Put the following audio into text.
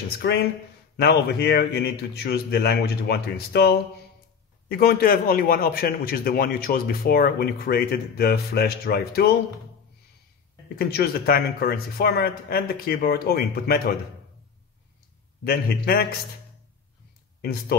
Screen. Now over here, you need to choose the language that you want to install. You're going to have only one option, which is the one you chose before when you created the Flashdrive tool. You can choose the time and currency format and the keyboard or input method. Then hit next, install.